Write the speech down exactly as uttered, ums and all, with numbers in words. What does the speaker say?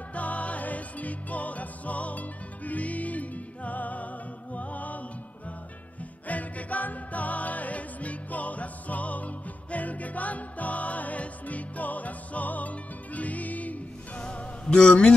Es mi corazón, linda Wambra. El que canta es mi corazón, el que canta es mi corazón, linda. De.